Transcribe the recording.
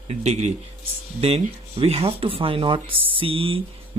degree. Then we have to find out CBE.